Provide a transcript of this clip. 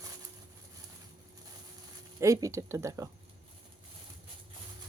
এই পিঠেরটা দেখো।